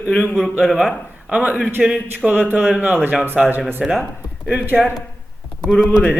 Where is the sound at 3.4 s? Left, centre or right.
Centre.